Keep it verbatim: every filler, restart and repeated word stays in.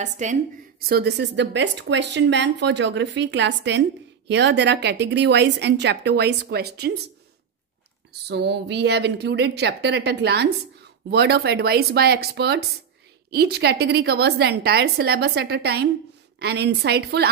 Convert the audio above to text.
Class ten. So this is the best question bank for geography class ten. Here there are category wise and chapter wise questions. So we have included chapter at a glance, word of advice by experts. Each category covers the entire syllabus at a time and insightful.